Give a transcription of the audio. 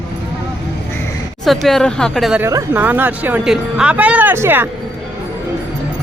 ಸೊಪ್ಪಿಯವರು ಆ ಕಡೆ ಅದಾರ ಅವ್ರು. ನಾನು ಅರ್ಷಿ ಹೊಂಟೀರಿ. ಆಪ ಇಲ್ಲ ಅರ್ಷಿಯ.